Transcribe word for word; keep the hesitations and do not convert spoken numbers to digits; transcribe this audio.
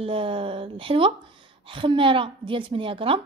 الحلوة، خمارة ديال ثمانية غرام.